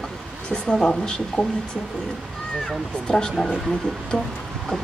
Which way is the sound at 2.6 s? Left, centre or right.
Centre.